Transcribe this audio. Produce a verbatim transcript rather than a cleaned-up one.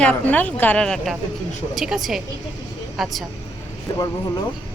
আপনার গারারাটা, ঠিক আছে। আচ্ছা, পারবো হলো।